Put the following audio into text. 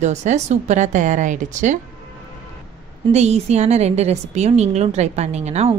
தோசை சூப்பராக தயாராகிடுச்சு. இந்த ஈஸியான ரெண்டு ரெசிபியும் நீங்களும் ட்ரை பண்ணிங்கன்னா.